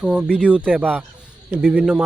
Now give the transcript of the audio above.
ভিডিওতে বা বিভিন্ন।